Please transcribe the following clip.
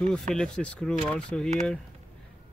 Two Phillips screw also here.